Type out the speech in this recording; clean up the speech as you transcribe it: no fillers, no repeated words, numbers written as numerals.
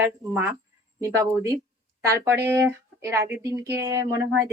মা নিপা বৌদি। তারপরে এর আগের দিনকে মনে হয়।